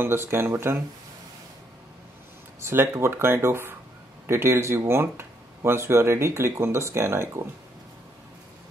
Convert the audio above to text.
On the scan button. Select what kind of details you want. Once you are ready, click on the scan icon.